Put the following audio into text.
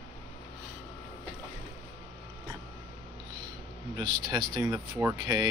I'm just testing the 4K